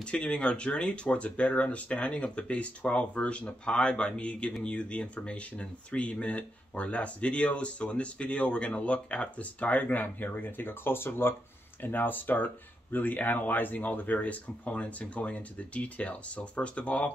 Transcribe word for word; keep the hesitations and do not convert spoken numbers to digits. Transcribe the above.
Continuing our journey towards a better understanding of the base twelve version of pi by me giving you the information in three minute or less videos. So in this video, we're gonna look at this diagram here. We're gonna take a closer look and now start really analyzing all the various components and going into the details. So first of all,